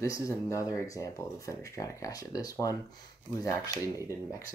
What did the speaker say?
This is another example of the Fender Stratocaster. This one was actually made in Mexico.